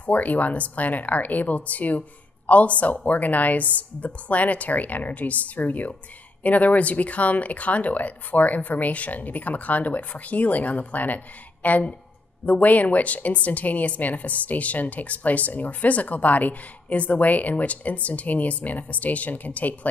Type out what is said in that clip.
You on this planet are able to also organize the planetary energies through you. In other words, you become a conduit for information. You become a conduit for healing on the planet. And the way in which instantaneous manifestation takes place in your physical body is the way in which instantaneous manifestation can take place.